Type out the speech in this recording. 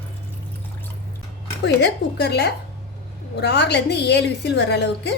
இப்போ இதை குக்கரில் ஒரு 6லேருந்து 7 விசில் வர அளவுக்கு.